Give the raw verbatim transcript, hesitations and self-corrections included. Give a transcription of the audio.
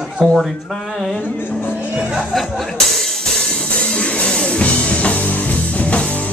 Forty-nine.